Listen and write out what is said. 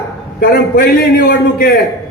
कारण पहिली निवडणूक आहे.